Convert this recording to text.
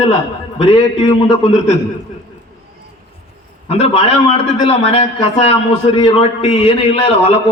ಬರೇ ಟಿವಿ ಮುಂದೆ ಕುಂದಿರ್ತಿದ್ಲು. ಅಂದ್ರೆ ಬಾಳೆ ಮಾಡ್ತಿದ್ದಿಲ್ಲ. ಮನೆ ಕಸ ಮುಸುರಿ ರೊಟ್ಟಿ ಏನೂ ಇಲ್ಲ, ಇಲ್ಲ ಹೊಲಕ್ಕೆ.